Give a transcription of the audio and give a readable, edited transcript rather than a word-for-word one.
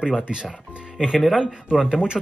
Privatizar. En general, durante mucho